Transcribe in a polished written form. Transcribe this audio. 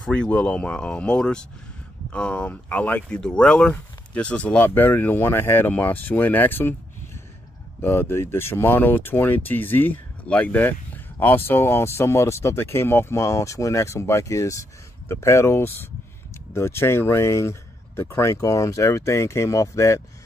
Freewheel on my motors. I like the derailleur. This is a lot better than the one I had on my Schwinn Axum. The Shimano Tourney TZ, like that. Also, on some other stuff that came off my Schwinn Axum bike is the pedals, the chain ring, the crank arms, everything came off that.